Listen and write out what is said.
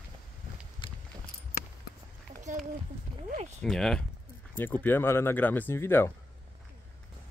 A to go kupiłeś? Nie, nie kupiłem, ale nagramy z nim wideo.